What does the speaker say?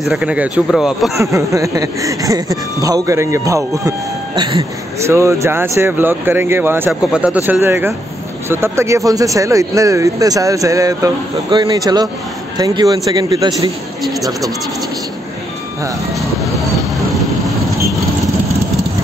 रखने का है, चुप रहो आप। भाव करेंगे भाव। सो जहाँ से व्लॉग करेंगे वहाँ से आपको पता तो चल जाएगा। सो तब तक ये फ़ोन से सह लो, इतने इतने साल सह रहे तो कोई नहीं। चलो thank you one second पिताश्री। Welcome. हाँ।